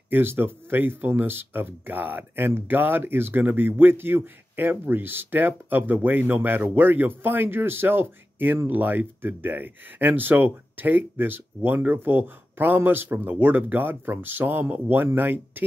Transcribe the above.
is the faithfulness of God. And God is going to be with you every step of the way, no matter where you find yourself in life today. And so take this wonderful promise from the Word of God from Psalm 119.